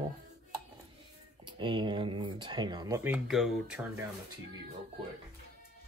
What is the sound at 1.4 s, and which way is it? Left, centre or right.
Speech, centre.